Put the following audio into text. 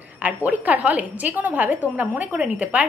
আর পরীক্ষার হলে যে কোনোভাবে তোমরা মনে করে নিতে পারবে।